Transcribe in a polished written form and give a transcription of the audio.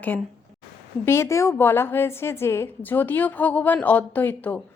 বেদেও বলা হয়েছে যে যদিও ভগবান অদ্বৈত।